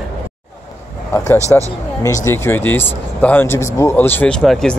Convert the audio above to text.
Arkadaşlar, Mecidiyeköy'deyiz. Daha önce biz bu alışveriş merkezine